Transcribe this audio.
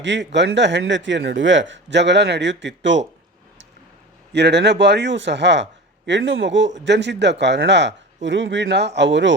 ಗಂಡ ಹೆಂಡತಿಯ ನಡುವೆ ಜಗಳ ನಡೆಯುತ್ತಿತ್ತು. ಎರಡನೇ ಬಾರಿಯೂ ಸಹ ಹೆಣ್ಣು ಮಗು ಜನಿಸಿದ್ದ ಕಾರಣ ರುಬೀನಾ ಅವರು.